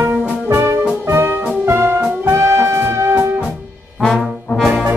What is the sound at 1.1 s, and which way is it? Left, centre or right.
Music, right.